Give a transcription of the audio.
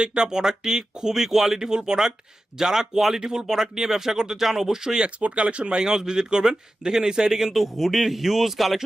প্রত্যেকটা প্রোডাক্টই খুবই কোয়ালিটিফুল প্রোডাক্ট। যারা কোয়ালিটিফুল প্রোডাক্ট নিয়ে ব্যবসা করতে চান, অবশ্যই export collection buying house visit করবেন। দেখেন, এই সাইডে কিন্তু হুডির হিউজ কালেকশন।